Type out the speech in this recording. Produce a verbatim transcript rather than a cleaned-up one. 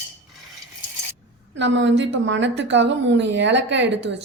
நம்ம வந்து இப்போ மணத்துக்காக மூணு ஏலக்காய் எடுத்து வச்சு.